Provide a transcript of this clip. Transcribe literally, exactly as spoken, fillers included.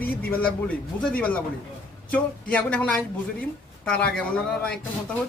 দিবেলা বলি, বুঝে দিবেলা বলি। সো টিয়াগুলো এখন আমি বুঝে দিম। তার আগে ওনারা একটা কথা।